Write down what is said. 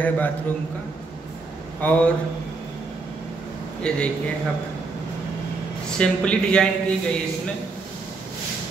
है बाथरूम का। और ये देखिए अब सिंपली डिजाइन की गई इसमें।